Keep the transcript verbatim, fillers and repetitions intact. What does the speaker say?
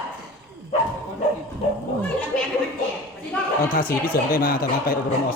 ตอนทาสีพี่เสือไม่ได้มาตอนนั้นไปอบรมอ.